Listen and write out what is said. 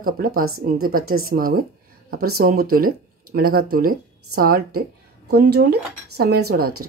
கப்பில் இது பச்சரிசி மாவு, அப்புறம் சோம்புத்தூள், மிளகாத்தூள், சால்ட்டு, கொஞ்சோண்டு சமையல் சோடா வச்சுருக்கேன்.